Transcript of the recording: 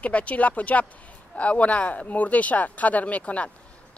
که بچی لپ و جپ و مردش قدر می‌کنن.